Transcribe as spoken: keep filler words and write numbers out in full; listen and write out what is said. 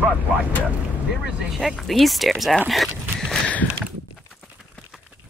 Check these stairs out.